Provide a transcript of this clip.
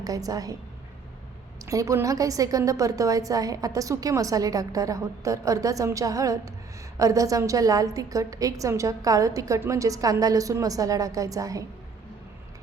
टाकायचा आहे आणि पुन्हा काही सेकंद परतवायचं आहे. आता सुके मसाले टाकणार आहोत. तर अर्धा चमचा हळद, अर्धा चमचा लाल तिखट, 1 चमचा काळं तिखट म्हणजेच कांदा लसूण मसाला टाकायचा आहे.